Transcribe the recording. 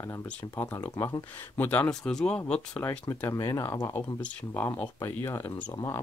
Kann ein bisschen Partnerlook machen. Moderne Frisur wird vielleicht mit der Mähne aber auch ein bisschen warm, auch bei ihr im Sommer.